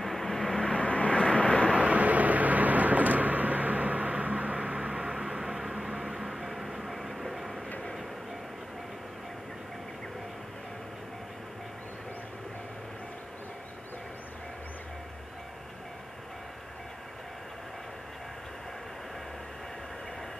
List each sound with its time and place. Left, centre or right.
0.0 s vehicle: centre
0.7 s vehicle: left
1.7 s vehicle: right
4.6 s a sound: right; by 6.2 s centre
6.2 s music: centre